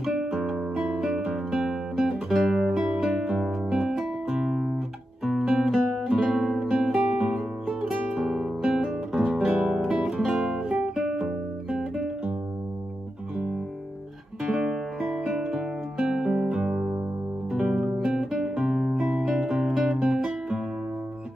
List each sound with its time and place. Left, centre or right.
0.0 s music: centre
0.4 s music: right
2.2 s guitar: centre
3.3 s music: centre
6.7 s music: centre
7.6 s music: centre
8.7 s guitar: centre
9.5 s music: right; by 10.6 s centre
11.1 s guitar: centre
15.0 s music: centre; by 16.8 s right
17.5 s music: centre
18.0 s guitar: centre